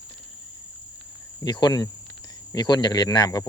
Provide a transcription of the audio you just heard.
มีคนอยากเล่นน้ำครับ